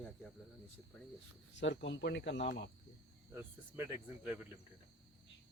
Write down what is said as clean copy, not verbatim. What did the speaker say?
की आपल्याला निश्चितपणे यश येईल. सर, कंपनी का नाम आपके? Sismet Exim Private Limited.